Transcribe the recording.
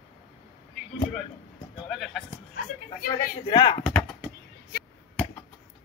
هتيجي جول دلوقتي يا ولاد الحساسين. بس ما جاتش دراع.